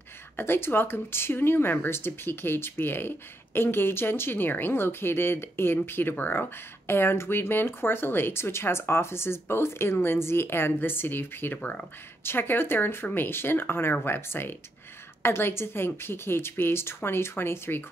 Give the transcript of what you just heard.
I'd like to welcome two new members to PKHBA, Engage Engineering, located in Peterborough, and Weedman Kawartha Lakes, which has offices both in Lindsay and the city of Peterborough. Check out their information on our website. I'd like to thank PKHBA's 2023